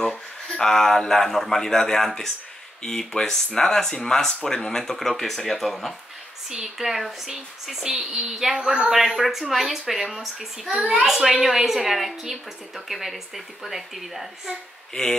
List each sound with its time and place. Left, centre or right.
0.1 s speech: centre
6.5 s a woman's voice: centre
10.8 s a child's voice: centre
11.1 s a woman's voice: centre